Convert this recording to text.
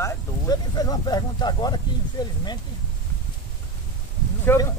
Você me fez uma pergunta agora que infelizmente não.